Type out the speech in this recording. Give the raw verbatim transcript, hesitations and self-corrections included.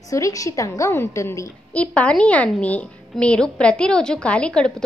సురక్షితంగా ఉంటుంది. ఈ పానీయాన్ని మీరు ప్రతిరోజు ఖాళీ కడుపుతో.